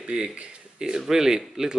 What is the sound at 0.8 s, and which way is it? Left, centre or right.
Speech, centre.